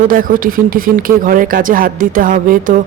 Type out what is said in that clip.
তো দেখো টিফিন খেয়ে ঘরের কাজে হাত দিতে হবে। তো।